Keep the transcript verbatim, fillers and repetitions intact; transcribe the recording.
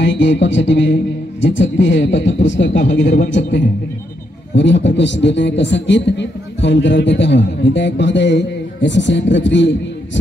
आएंगे कौन सी टीमें जीत सकती है, प्रथम पुरस्कार का भागीदार बन सकते हैं। और यहाँ पर कुछ निर्णायक का संकेत फाउल करार देता हुआ निर्णायक महोदय एसोसिएट रेफरी।